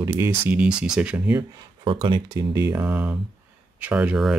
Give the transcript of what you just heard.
The AC-DC section here for connecting the charger right.